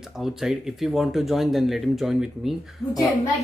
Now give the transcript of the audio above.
Outside. If you want to join, then let him join with me.